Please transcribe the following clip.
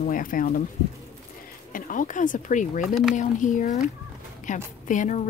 The way I found them. And all kinds of pretty ribbon down here. Have thinner